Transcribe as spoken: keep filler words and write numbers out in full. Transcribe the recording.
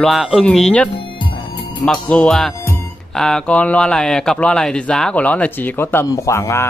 Loa ưng ý nhất. Mặc dù à, à, con loa này, cặp loa này thì giá của nó là chỉ có tầm khoảng à,